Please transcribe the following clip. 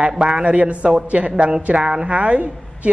បានរៀនសូត្រចេះដឹងច្រើនហើយ។